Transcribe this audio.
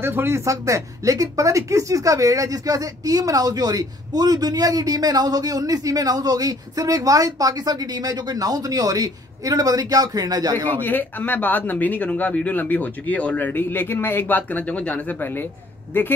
थोड़ी सख्त है, लेकिन पता नहीं किस चीज का वेट है जिसकी वजह से टीम अनाउंस नहीं हो रही। पूरी दुनिया की टीमें अनाउंस हो गई, 19 टीमें अनाउंस हो गई, सिर्फ एक वाहिद पाकिस्तान की टीम है जो कि अनाउंस नहीं हो रही। इन्होंने पता नहीं क्या खेलना है जाके। ये मैं बात लंबी नहीं करूंगा, वीडियो लंबी हो चुकी है ऑलरेडी, लेकिन मैं एक बात करना चाहूंगा जाने से पहले। देखिए।